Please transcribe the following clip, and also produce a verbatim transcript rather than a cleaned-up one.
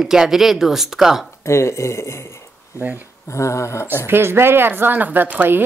Kevirê dostka. Ê ê ê. Belê. Pêşberî erzanix vetxweyê.